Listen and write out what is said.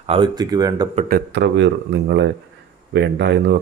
ആ വ്യക്തിക്ക് വേണ്ടപ്പെട്ട എത്ര പേർ നിങ്ങളെ വേണ്ട എന്ന്.